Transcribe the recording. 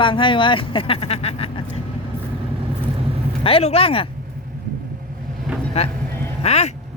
ลังให้ไหม ไอ้ลูกล่างอ่ะ ฮะ ฮะ